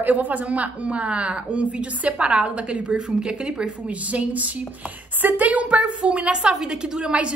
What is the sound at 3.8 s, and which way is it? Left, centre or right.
A woman's voice, right.